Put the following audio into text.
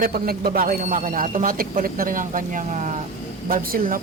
Pag nagbaba kayo ng makina, automatic palit na rin ang kanyang valve seal, no?